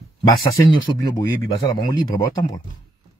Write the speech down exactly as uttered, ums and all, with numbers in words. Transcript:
Baassassin nyonso bino boyebi baza na bango libre, baotambola.